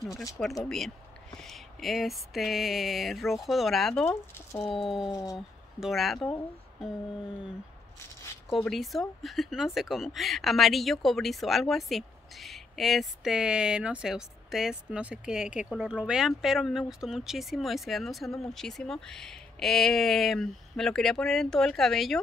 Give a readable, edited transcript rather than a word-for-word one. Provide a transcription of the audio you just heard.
No recuerdo bien. Rojo dorado o dorado o cobrizo, no sé cómo, amarillo cobrizo, algo así. No sé, ustedes no sé qué color lo vean, pero a mí me gustó muchísimo y se anda usando muchísimo. Me lo quería poner en todo el cabello.